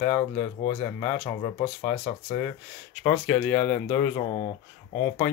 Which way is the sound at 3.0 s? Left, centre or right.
Centre.